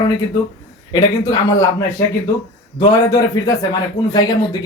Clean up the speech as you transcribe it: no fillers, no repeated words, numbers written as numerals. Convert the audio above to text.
কিন্তু এটা কিন্তু আমার লাভ নাই, সে কিন্তু দরে দরে ফিরতেছে, মানে কোন জায়গার মধ্যে।